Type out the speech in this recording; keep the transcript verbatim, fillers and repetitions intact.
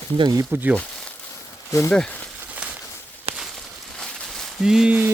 굉장히 이쁘지요. 그런데 이